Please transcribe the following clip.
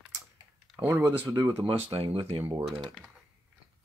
I wonder what this would do with the Mustang lithium board in it.